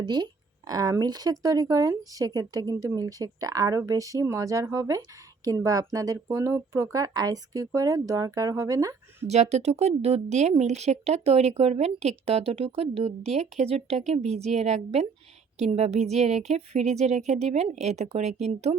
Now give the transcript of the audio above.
যদি মিল্কশেক তৈরি করেন সেক্ষেত্রে কিন্তু মিল্কশেকটা আরও বেশি মজার হবে, কিংবা আপনাদের কোনো প্রকার আইস কিউবের দরকার হবে না। যতটুকু দুধ দিয়ে মিল্কশেকটা তৈরি করবেন ঠিক ততটুকু দুধ দিয়ে খেজুরটাকে ভিজিয়ে রাখবেন কিংবা ভিজিয়ে রেখে ফ্রিজে রেখে দিবেন। এতে করে কিন্তু